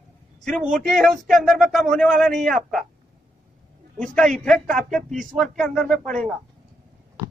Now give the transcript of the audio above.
सिर्फ ओटी है उसके अंदर में कम होने वाला नहीं है आपका, उसका इफेक्ट आपके पीस वर्क के अंदर में पड़ेगा।